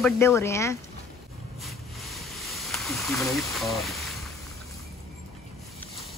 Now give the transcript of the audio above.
बड्डे हो रहे हैं। इसकी बनेगी थार।